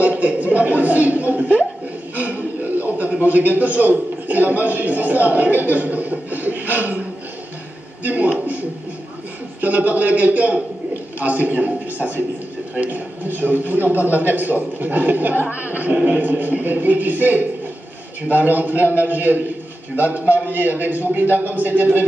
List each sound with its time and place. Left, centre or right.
0.0 s a man's voice: right
8.0 s a man's voice: right